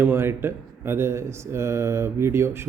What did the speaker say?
ആയിട്ട് അത് വീഡിയോ.